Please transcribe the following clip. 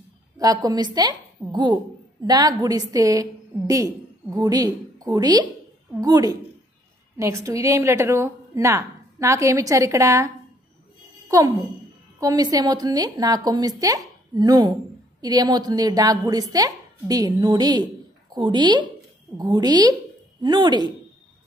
గా కొమ్మిస్తే గు, డా గుడిస్తే డి, గుడి, కుడి, గుడి. నెక్స్ట్ ఇదేం లెటరు? నా. నాకేమిచ్చారు ఇక్కడ? కొమ్ము. కొమ్మిస్తే ఏమవుతుంది? నా కొమ్మిస్తే ను. ఇదేమవుతుంది? డా గుడిస్తే డి, నుడి, కుడి, గుడి, నుడి.